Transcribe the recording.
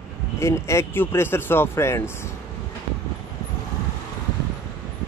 In acupressure shop friends.